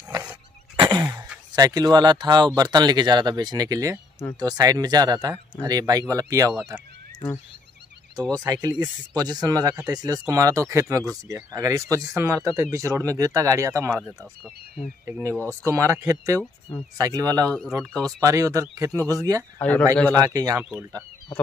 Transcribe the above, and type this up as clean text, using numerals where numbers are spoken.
Cycle वाला था, वो बर्तन लेके जा रहा था बेचने के लिए, तो साइड में जा रहा था। अरे बाइक वाला पिया हुआ था, तो वो साइकिल इस पोजीशन में रखा था, इसलिए उसको मारा तो खेत में घुस गया। अगर इस पोजीशन मारता तो बीच रोड में गिरता, गाड़ी आता मार देता उसको, लेकिन नहीं, वो उसको मारा खेत पे, वो साइकिल वाला रोड का उस पार ही उधर खेत में घुस गया और बाइक वाला आके यहाँ पे उल्टा।